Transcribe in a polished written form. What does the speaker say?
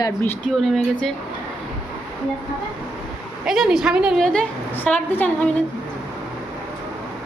আর বৃষ্টিও নেমে গেছে। এই জানি স্বামীনের বিয়ে দে, স্যালাড দিচ্ছেন স্বামীনের।